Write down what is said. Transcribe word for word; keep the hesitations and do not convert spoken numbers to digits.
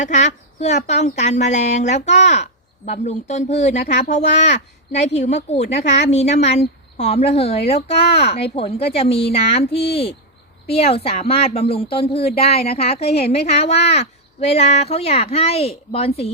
นะคะ เพื่อป้องกันแมลงแล้วก็บำรุงต้นพืชนะคะ เพราะว่าในผิวมะกรูดนะคะ มีน้ำมันหอมระเหย แล้วก็ในผลก็จะมีน้ำที่ เปรี้ยวสามารถบำรุงต้นพืชได้นะคะ เคยเห็นไหมคะว่า เวลาเขาอยากให้บอนสี